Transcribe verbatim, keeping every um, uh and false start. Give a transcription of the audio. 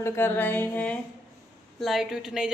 कर रहे हैं, लाइट वाइट नहीं।